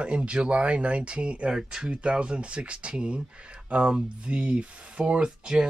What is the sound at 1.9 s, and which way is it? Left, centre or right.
Speech, right.